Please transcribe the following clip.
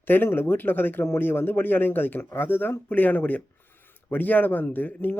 தெலுங்குல வீட்டில் கதைக்கிற மொழியை வந்து வெளியாலையும் கதைக்கணும். அதுதான் புலியான விடயம். வெளியால் வந்து நீங்கள்.